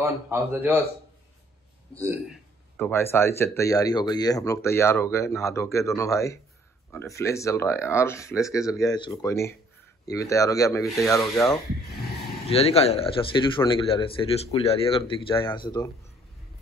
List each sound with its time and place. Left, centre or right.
0.0 s a man's voice: centre
2.0 s a man's voice: centre
2.8 s speech: centre